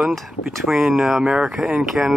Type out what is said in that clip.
Between America and Canada.